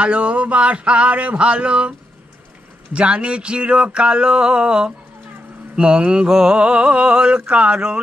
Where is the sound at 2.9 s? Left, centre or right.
Right.